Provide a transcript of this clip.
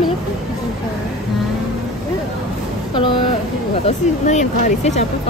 Banyak tuh. Kalau nggak tahu sih, nah yang Clarissa siapa?